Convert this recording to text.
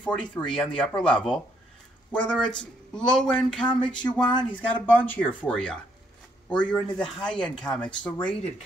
43 on the upper level. Whether it's low-end comics you want, he's got a bunch here for you. Or you're into the high-end comics, the rated